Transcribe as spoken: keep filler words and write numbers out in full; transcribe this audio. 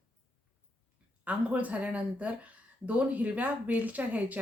आंघोळ झाल्यानंतर दोन हिरव्या वेलच्या घ्यायच्या.